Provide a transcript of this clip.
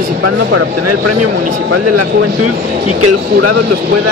Participando para obtener el Premio Municipal de la Juventud y que el jurado los pueda